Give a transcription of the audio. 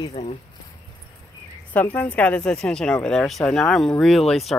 Something's got his attention over there, so now I'm really starting.